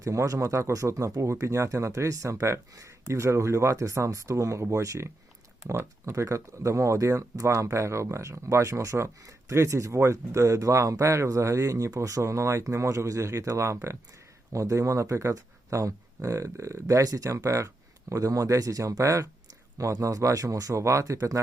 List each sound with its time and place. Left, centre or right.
0.0 s speech: right